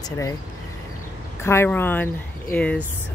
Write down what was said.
Today. Chiron is